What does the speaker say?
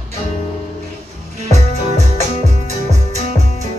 (no speech)